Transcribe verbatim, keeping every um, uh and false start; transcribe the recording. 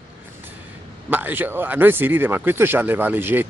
Ma cioè, a noi si ride, ma questo c'ha le valigette.